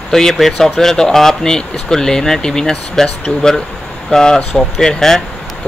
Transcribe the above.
तो ये paid software है, तो आपने इसको लेना है। TVNS best tuber का सॉफ्टवेयर है। तो।